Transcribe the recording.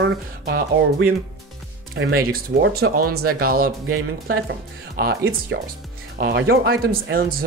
Earn or win a magic sword on the Gala gaming platform. It's yours. Your items and